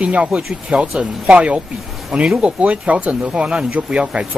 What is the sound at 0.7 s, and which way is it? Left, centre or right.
Speech, right.